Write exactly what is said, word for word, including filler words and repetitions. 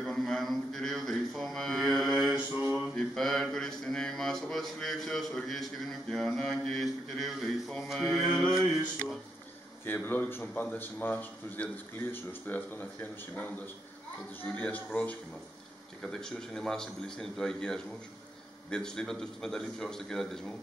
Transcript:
Γονημένων του Κυρίου δεηθώμε. Κύριε ελέησον. Υπέρ του ρησθηνή ημάς από θλίψεως, οργής, κινδύνου και ανάγκης του Κυρίου δεηθώμε. Κύριε ελέησον. Και ευλόγησον πάντα ημάς τους δια της κλήσεως του εαυτών αυχένους σημαίνοντας το της δουλείας πρόσχημα και καταξίωσεν ημάς εμπλησθήνη του αγιασμού σου, δια της λύπτος του μεταλήψεως του κερατισμού.